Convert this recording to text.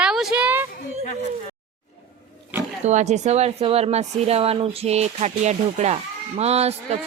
આવું છે. તો આજે સવાર સવારમાં સિરાવાનું છે ખાટિયા ઢોકળા મસ્ત.